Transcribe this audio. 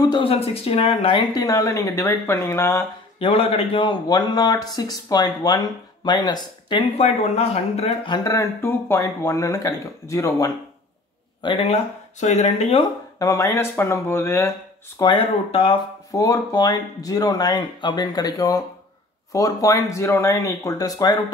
2016 19ஆல் நீங்கள் டிவைட் பண்ணிங்கன்னா எவ்வளோ கிடைக்கும்? 106.1 மைனஸ் 10.1னா 100, 102.1ன்னு கிடைக்கும். 01, ரைட்டுங்களா? ஸோ இது ரெண்டையும் நம்ம மைனஸ் பண்ணும்போது square root of 4.09 அப்படின்னு கிடைக்கும். 4.09 equal to square root.